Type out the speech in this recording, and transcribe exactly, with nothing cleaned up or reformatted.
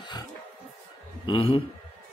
Mm-hmm.